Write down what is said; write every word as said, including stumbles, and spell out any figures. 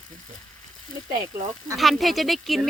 ไม่แตกหรอก ทันที่จะได้กิน